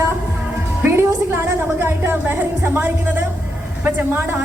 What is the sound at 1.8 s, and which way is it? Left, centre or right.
A woman's voice, right.